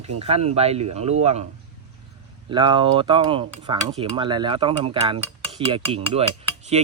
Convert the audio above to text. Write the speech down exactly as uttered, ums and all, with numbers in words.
ถึงขั้นใบเหลืองร่วง เราต้องฝังเข็มอะไรแล้วต้องทำการเคลียร์กิ่งด้วยเคลียร์